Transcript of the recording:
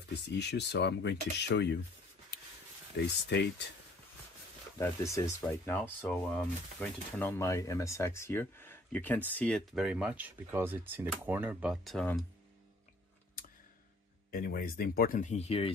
This issue, so I'm going to show you the state that this is right now. So I'm going to turn on my MSX here. You can't see it very much because it's in the corner, but anyways, the important thing here is